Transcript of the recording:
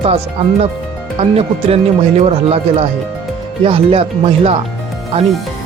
अन्य कुत्र्यांनी महिलेवर हल्ला केला आहे. या हल्ल्यात महिला आणि